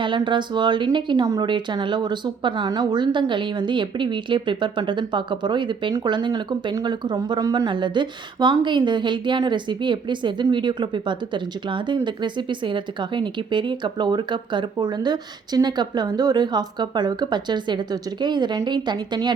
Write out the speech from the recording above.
எலன்ட்ராஸ் world. இன்றைக்கி நம்மளுடைய சேனலில் ஒரு சூப்பரான உளுந்தங்களி வந்து எப்படி வீட்டிலே ப்ரிப்பேர் பண்ணுறதுன்னு பார்க்க போகிறோம். இது பெண் குழந்தைங்களுக்கும் பெண்களுக்கும் ரொம்ப ரொம்ப நல்லது. வாங்க இந்த ஹெல்த்தியான ரெசிபி எப்படி செய்யுதுன்னு வீடியோக்குள்ளே போய் பார்த்து தெரிஞ்சுக்கலாம். அது இந்த ரெசிபி செய்கிறதுக்காக இன்றைக்கி பெரிய கப்பில் ஒரு கப் கருப்பு உளுந்து, சின்ன கப்பில் வந்து ஒரு ஹாஃப் கப் அளவுக்கு பச்சரிசி எடுத்து வச்சுருக்கேன். இது ரெண்டையும் தனித்தனியாக